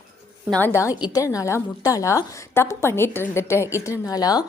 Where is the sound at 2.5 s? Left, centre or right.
Left.